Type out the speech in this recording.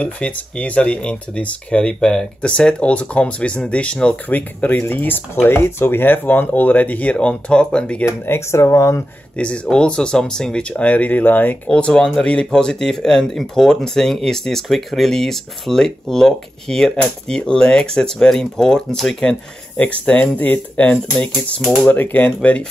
Fits easily into this carry bag. The set also comes with an additional quick release plate. So we have one already here on top and we get an extra one. This is also something which I really like. Also one really positive and important thing is this quick release FlipLok here at the legs. That's very important, so you can extend it and make it smaller again very